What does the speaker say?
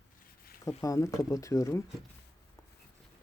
Kapağını kapatıyorum.